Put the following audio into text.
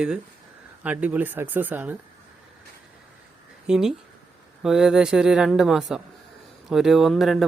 ഇത് അടിപൊളി സക്സസ് ആണ്. ഇനി ഏകദേശം ഒരു 2 മാസം, ഒരു 1-2.